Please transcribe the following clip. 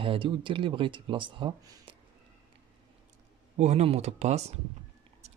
هادي ودير اللي بغيتي بلاصتها. وهنا mot de passe.